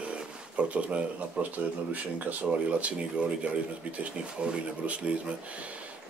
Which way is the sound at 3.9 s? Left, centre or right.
Right.